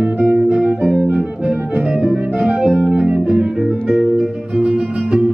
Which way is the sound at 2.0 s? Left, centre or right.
Right.